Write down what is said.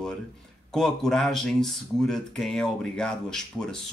Com a coragem insegura de quem é obrigado a expor a sua.